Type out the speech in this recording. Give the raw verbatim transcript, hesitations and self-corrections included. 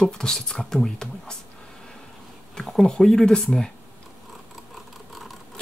トップとして使ってもいいと思います。で、ここのホイールですね。